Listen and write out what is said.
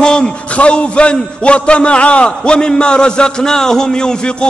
خوفا وطمعا ومما رزقناهم ينفقون.